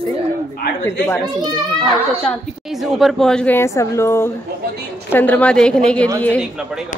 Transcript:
फिर दोबारा से मिलेंगे। ऊपर पहुंच गए हैं सब लोग चंद्रमा देखने के लिए।